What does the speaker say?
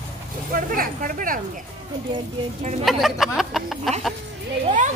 ಕೊಡ್ಬೇಡ ಕೊಡ್ಬೇಡ ಅವನಿಗೆ.